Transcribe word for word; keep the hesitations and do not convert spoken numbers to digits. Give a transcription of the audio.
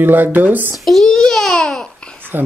You like those? Yeah.